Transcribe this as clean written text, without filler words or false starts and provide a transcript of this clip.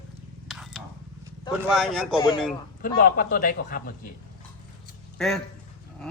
เพิ่นว่าหยังก่อเบอร์หนึ่ง เพิ่นบอกว่าตัวใดก็ครับเมื่อกี้ เป็ด